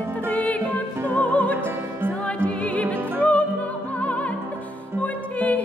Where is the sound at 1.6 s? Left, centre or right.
Right.